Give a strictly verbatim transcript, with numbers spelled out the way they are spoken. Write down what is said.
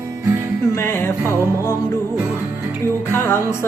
แม่เฝ้ามองดูอยู่ข้างส